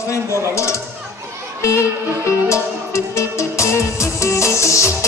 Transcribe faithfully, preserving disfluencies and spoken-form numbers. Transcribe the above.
Bu arada.